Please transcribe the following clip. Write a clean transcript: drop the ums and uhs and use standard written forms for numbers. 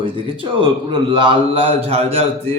ওই দেখেছো, পুরো লাল লাল ঝাল ঝাল তেল।